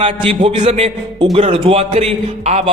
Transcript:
Chief ઓફિસરને ઉગ્ર રજૂઆત કરી આ.